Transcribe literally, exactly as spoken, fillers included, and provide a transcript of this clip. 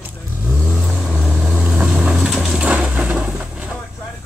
No, I try to.